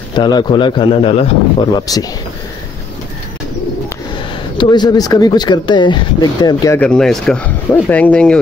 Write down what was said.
ताला खोला, खाना डाला और वापसी। तो भाई साहब इसका भी कुछ करते हैं, देखते हैं अब क्या करना है इसका। वही फेंक देंगे।